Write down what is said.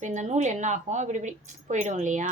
இப்போ இந்த நூல் என்ன ஆகும், இப்படி இப்படி போயிடும் இல்லையா?